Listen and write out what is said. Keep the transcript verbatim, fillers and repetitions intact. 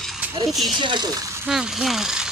अरे पीछे हटो। हाँ यार।